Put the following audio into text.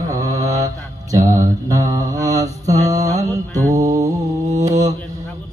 จะ นัสสันตุ